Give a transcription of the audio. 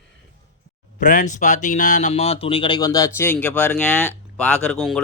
Friends பார்த்தீங்கன்னா நம்ம துணி கடைக்கு வந்தாச்சு. இங்கே பாருங்கள், பார்க்குறக்கு உங்களுக்கு.